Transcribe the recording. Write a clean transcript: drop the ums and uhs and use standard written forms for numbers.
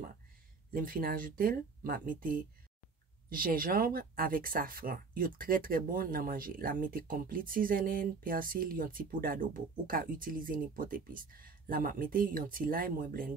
Lè m fin ajoute l, m ap mete jenjanm avèk safran. Yo trè trè bon nan manje. La m mete complete seasoning, pèsi, yon ti poud adobo. Ou ka itilize nenpòt epis. La m ap mete yon ti lay mwen blende.